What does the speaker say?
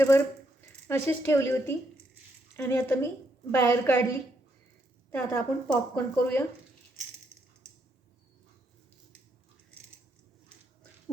बरोबर अशीच ठेवली होती आणि आता मी बाहेर काढली. तर आता आपण पॉपकॉर्न करूया.